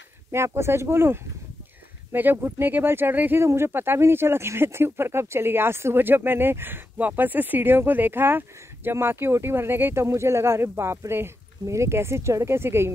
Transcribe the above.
मैं आपको सच बोलूं, मैं जब घुटने के बल चढ़ रही थी तो मुझे पता भी नहीं चला कि मैं इतनी ऊपर कब चली गई। आज सुबह जब मैंने वापस से सीढ़ियों को देखा, जब माँ की ओटी भरने गई, तब मुझे लगा अरे बाप रे, मैंने कैसे चढ़ कैसे गई।